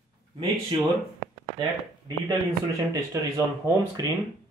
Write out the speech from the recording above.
Make sure that digital insulation tester is on home screen.